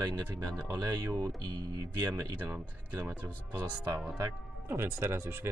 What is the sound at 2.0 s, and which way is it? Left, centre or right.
Speech, right.